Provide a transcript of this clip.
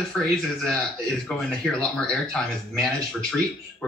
The phrases that is going to hear a lot more airtime is managed retreat, where